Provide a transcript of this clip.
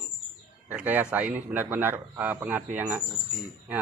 Rekayasa ini benar-benar pengati yang ya.